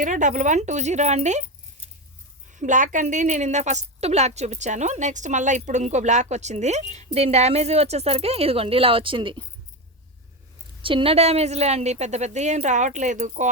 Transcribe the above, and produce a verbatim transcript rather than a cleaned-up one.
Zero double one two zero అండి. Black అండి. నేను ఇందా ఫస్ట్ బ్లాక్ చూపించాను. నెక్స్ట్ మళ్ళీ ఇప్పుడు ఇంకో బ్లాక్ వచ్చింది. దీని డ్యామేజ్ వచ్చేసరికి ఇదిగోండి, ఇలా వచ్చింది. చిన్న డ్యామేజ్లే అండి, పెద్ద పెద్ద ఏం రావట్లేదు.